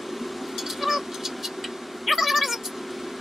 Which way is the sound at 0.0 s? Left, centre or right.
Centre.